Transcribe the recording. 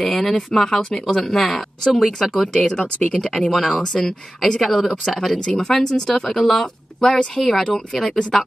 And if my housemate wasn't there, some weeks I'd go days without speaking to anyone else, and I used to get a little bit upset if I didn't see my friends and stuff, like a lot. Whereas here, I don't feel like there's that